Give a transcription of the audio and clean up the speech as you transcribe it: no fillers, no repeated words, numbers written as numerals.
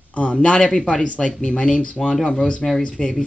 Not everybody's like me. My name's Wanda. I'm Rosemary's Baby.